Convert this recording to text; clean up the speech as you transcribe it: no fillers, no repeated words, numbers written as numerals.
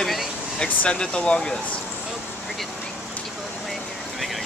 Ready? Extend it the longest. Oh, we're getting people in the way here.